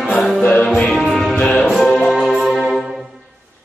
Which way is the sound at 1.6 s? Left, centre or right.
Centre.